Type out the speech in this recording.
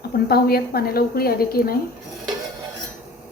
आपण पाहूयात पाण्याला उकळी आली की नाही.